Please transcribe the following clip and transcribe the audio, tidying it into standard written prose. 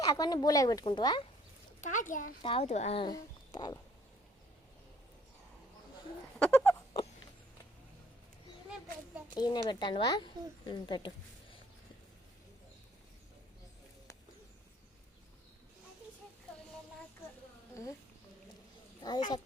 కొన్ని బూలేక పెట్టుకుంటావా? తాగుతావా? తాగు. ఈయనే పెడతానువా? పెట్టు. అది.